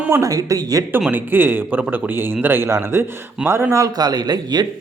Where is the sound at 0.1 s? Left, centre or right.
Right.